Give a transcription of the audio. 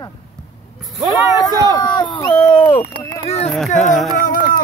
¡Golazo!